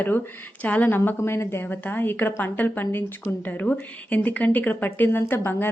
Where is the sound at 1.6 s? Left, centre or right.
Left.